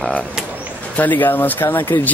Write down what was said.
Tá ligado, mas os caras não acreditam.